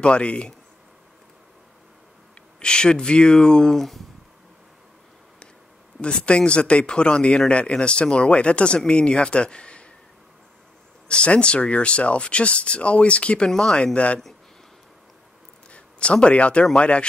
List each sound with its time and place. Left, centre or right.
0.0 s speech: left
2.6 s speech: centre
5.9 s speech: left
11.1 s speech: left
13.5 s speech: centre
13.9 s speech: left
15.7 s speech: left